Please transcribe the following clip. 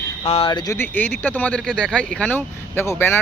আর যদি এই দিকটা তোমাদেরকে দেখাই, এখানেও দেখো ব্যানার।